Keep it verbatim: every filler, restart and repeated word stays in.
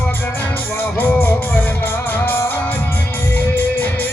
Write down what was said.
વાહો કરનારી.